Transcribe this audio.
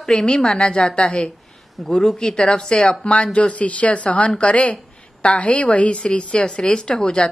प्रेमी माना जाता है। गुरु की तरफ से अपमान जो शिष्य सहन करे ताहे वही शिष्य श्रेष्ठ हो जाता।